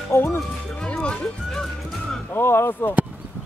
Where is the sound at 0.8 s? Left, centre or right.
Centre.